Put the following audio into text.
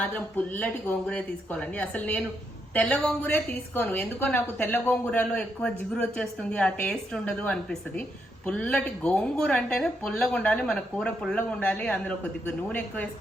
మాత్రం పుల్లటి గోంగూరే తీసుకోవాలండి. అసలు నేను తెల్ల గోంగూరే తీసుకోను, ఎందుకో నాకు తెల్ల గోంగూరలో ఎక్కువ జిగురు వచ్చేస్తుంది, ఆ టేస్ట్ ఉండదు అనిపిస్తుంది. పుల్లటి గోంగూర అంటేనే పుల్లగా ఉండాలి, మన కూర పుల్లగా ఉండాలి, అందులో కొద్దిగా నూనె ఎక్కువ.